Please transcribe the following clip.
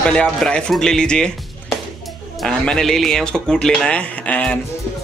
पहले आप dry fruit ले लीजिए, एंड मैंने ले लिए हैं, उसको कूट लेना है। एंड।